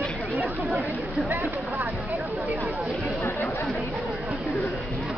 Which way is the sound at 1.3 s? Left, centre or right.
Right.